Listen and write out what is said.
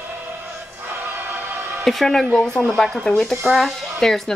If you're wondering what was on the back of the lithograph, there's